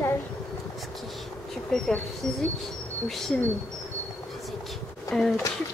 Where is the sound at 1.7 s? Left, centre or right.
Centre.